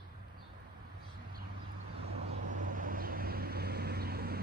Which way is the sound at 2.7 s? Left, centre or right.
Right.